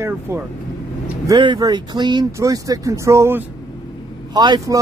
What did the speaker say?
Air fork. Very, very clean, joystick controls, high flow.